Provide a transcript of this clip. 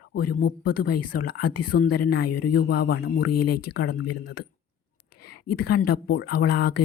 ഒരു 30 വയസ്സുള്ള അതിസുന്ദരനായൊരു യുവാവാണ് മുറിയിലേക്ക് കടന്നു വരുന്നത്. ഇത് കണ്ടപ്പോൾ അവളാകെ.